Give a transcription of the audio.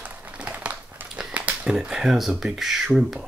And it has a big shrimp